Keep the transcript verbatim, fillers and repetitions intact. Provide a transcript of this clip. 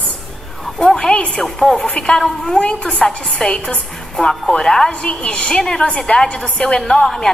O rei e seu povo ficaram muito satisfeitos com a coragem e generosidade do seu enorme